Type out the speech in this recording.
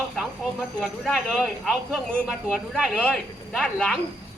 สังคมมาตรวจดูได้เลย เอาเครื่องมือมาตรวจดูได้เลย ด้านหลัง